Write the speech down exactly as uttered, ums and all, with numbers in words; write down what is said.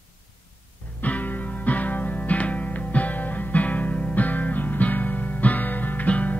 (no speech)